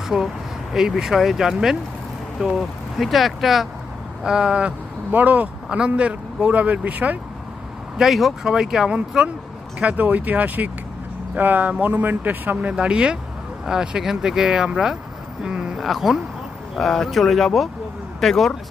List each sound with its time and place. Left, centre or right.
0.1 s speech: centre
5.1 s speech: right
8.0 s speech: centre
9.8 s speech: right
12.7 s speech: centre
15.4 s a sound: centre
15.8 s speech: centre